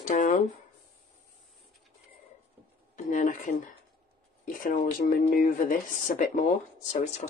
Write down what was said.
Down, and then you can always manoeuvre this a bit more so it's got